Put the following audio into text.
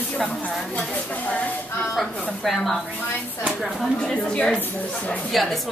From her. From who? From Grandma. Mine says Is this yours? Yeah, this one.